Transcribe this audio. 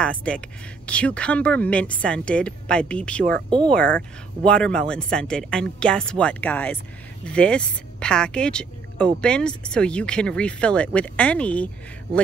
Fantastic. Cucumber mint scented by BePure or watermelon scented. And guess what, guys? This package opens so you can refill it with any liquid.